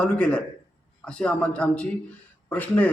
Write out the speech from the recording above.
चालू केल्या आहेत, असे आमची प्रश्न आहे.